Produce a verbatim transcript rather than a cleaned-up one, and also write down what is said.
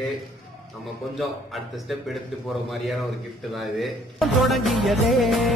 நம்ம கொஞ்சம் அடுத்த ஸ்டெப் எடுத்துட்டு போற மாதிரியான ஒரு கிஃப்ட் தான் இது. தொடங்கியதே.